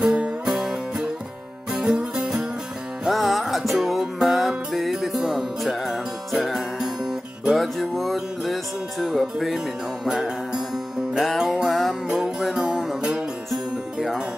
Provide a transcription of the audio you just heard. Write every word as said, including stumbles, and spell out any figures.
I told my baby from time to time, but you wouldn't listen to her, pay me no mind. Now I'm moving on, I'm rolling soon to be gone.